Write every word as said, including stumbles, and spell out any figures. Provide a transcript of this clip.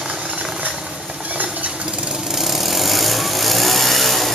(no speech)